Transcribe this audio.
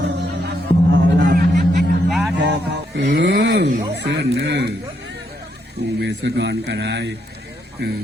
เอาละ พอเขา เชิญเด้อ องค์เวสสันดรก็ได้